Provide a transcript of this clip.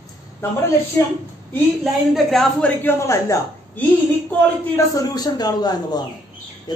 നമ്മുടെ ലക്ഷ്യം ഈ ലൈനിന്റെ ഗ്രാഫ് വരയ്ക്കുക എന്നുള്ളതല്ല, ഈ ഇനിക്വാളിറ്റിയുടെ സൊല്യൂഷൻ കാണുക എന്നുള്ളതാണ്.